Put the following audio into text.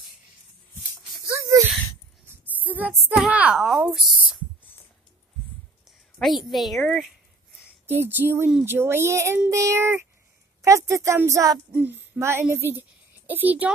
So that's the house. Right there. Did you enjoy it in there? Press the thumbs up button if you don't.